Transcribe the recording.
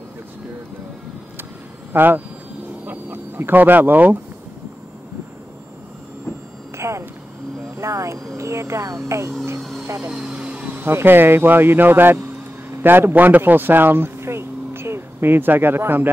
Get scared now. You call that low? 10, 9, gear down, 8, 7, 6, Okay, well, you know that 5, 4, wonderful sound 3, 2, means I got to come down.